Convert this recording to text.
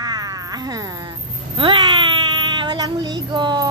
Walang ligo.